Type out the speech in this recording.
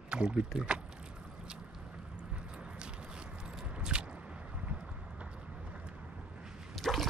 Lubid to eh.